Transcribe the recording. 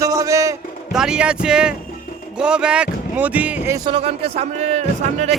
ভাবে দাঁড়িয়ে আছে। গো ব্যাক মোদি এই স্লোগানকে সামনে সামনে রেখে।